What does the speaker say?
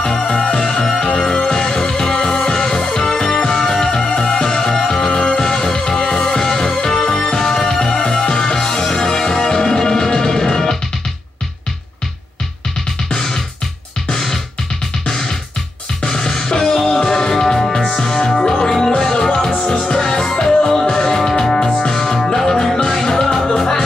Buildings growing where there once was grass, buildings, no reminder of the past.